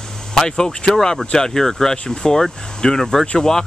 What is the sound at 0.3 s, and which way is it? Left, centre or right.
Speech, centre.